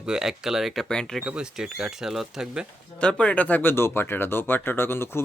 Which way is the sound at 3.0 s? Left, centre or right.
Centre.